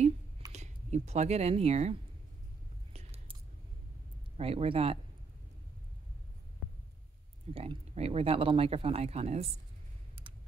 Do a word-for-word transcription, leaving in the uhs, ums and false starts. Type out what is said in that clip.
You plug it in here, right where that, okay, right where that little microphone icon is.